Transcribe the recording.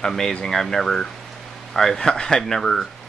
Amazing. I've never